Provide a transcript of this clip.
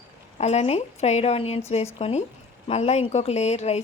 అలానే fried onions వేసుకొని మళ్ళీ ఇంకొక లేయర్ రైస్.